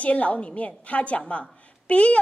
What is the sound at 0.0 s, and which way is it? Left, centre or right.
A woman's voice, left.